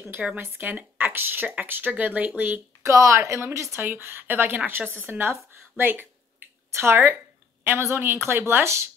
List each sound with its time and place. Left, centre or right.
0.4 s a woman's voice: right
2.8 s a woman's voice: right